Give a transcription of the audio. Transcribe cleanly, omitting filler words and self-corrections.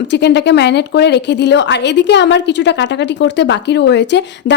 চিকেনটাকে ম্যারিনেট করে রেখে দিল। আর এদিকে আমার কিছুটা কাটাকাটি করতে বাকি রয়েছে।